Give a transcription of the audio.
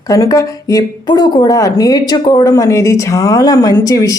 కనుక ఎప్పుడూ కూడా నేర్చుకోవడం అనేది చాలా మంచి విషయం.